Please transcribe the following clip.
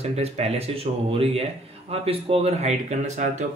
पहले से शो हो रही है। आप इसको अगर हाइड करना चाहते हो।